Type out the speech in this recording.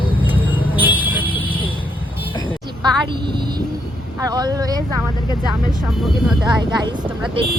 বাড়ি are always আমাদেরকে জামের সম্মুখীন হতে হয় গাইস, তোমরা দেখতে।